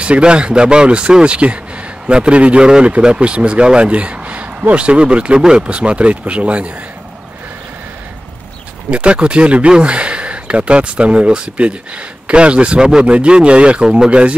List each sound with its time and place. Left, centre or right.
0.0 s speech: right
8.9 s speech: right